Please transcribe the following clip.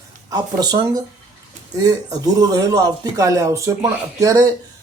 આ પ્રસંગ એ અધૂરો રહેલો આવતીકાલે આવશે, પણ અત્યારે.